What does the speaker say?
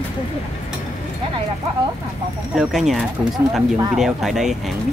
Cái này là có ớt mà còn. Hello cả nhà, Cường xin tạm dừng video tại đây, hẹn.